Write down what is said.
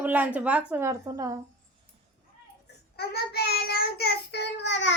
Lunch box కడుతున్నావు. అమ్మ పేరు తెస్తుంది కదా.